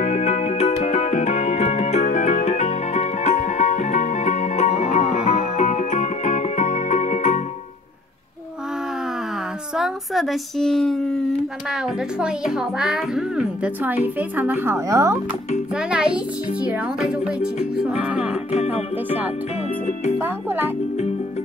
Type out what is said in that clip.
哇，双色的心。妈妈，我的创意好吧？嗯，你的创意非常的好哟。咱俩一起挤，然后它就会挤出双色。哇，看看我们的小兔子，翻过来。